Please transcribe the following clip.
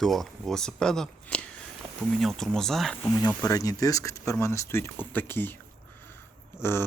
ТО велосипеда. Поміняв тормоза, поміняв передній диск. Тепер в мене стоїть от такий.